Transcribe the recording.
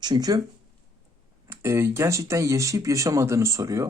Çünkü gerçekten yaşayıp yaşamadığını soruyor.